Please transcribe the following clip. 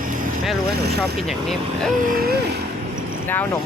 แม่รู้ว่าหนูชอบกินอย่างนิ่มเอ้ย ดาวหนม